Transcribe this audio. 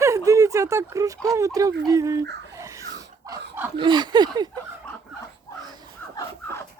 Дивіться, отак кружком утрьох бігають.